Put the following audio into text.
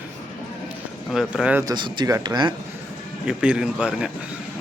நம்ம பிரகாரத்தை சுற்றி காட்டுறேன், எப்படி இருக்குன்னு பாருங்கள்.